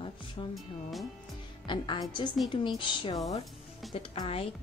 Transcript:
From here, and I just need to make sure that I